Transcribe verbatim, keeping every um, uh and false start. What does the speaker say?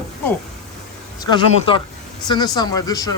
Ну, скажімо так, це не саме дешеве.